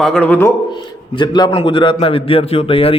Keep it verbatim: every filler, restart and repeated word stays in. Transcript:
આગળ વધો. જેટલા પણ ગુજરાતના વિદ્યાર્થીઓ તૈયારી.